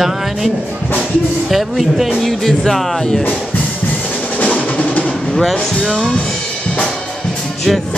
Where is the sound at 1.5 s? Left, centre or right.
Centre.